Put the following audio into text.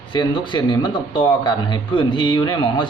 เส้นทุกเส้นนี่มันต้องต่อกันให้พื้นที่อยู่ในหม้องเฮา